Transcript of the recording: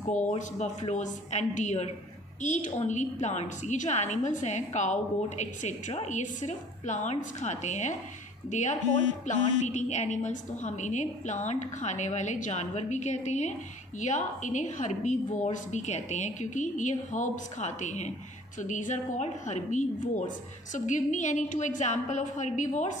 Goats, buffaloes and deer eat only plants. ये जो animals हैं, काउ, गोट एटसेट्रा, ये सिर्फ प्लांट्स खाते हैं। They are called plant eating animals. तो हम इन्हें प्लांट खाने वाले जानवर भी कहते हैं या इन्हें हर्बीवोर्स भी कहते हैं क्योंकि ये हर्ब्स खाते हैं। So these are called herbivores. So give me any two example of herbivores.